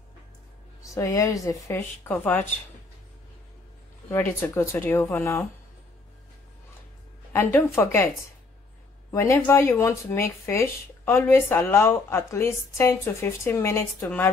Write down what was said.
So here is the fish covered, ready to go to the oven now. And don't forget, whenever you want to make fish, always allow at least 10 to 15 minutes to marinate.